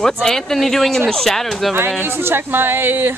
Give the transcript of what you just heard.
What's Anthony doing in the shadows over there? I need to check my